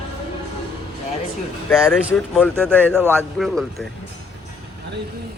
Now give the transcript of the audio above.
Parachute बोलतोय तर याचा वाघबीळ बोलतोय.